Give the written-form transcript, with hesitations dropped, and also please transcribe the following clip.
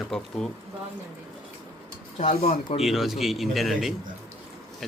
పప్పు. బాగుందండి. చాలా బాగుంది. ఈ రోజుకి ఇంతేనండి.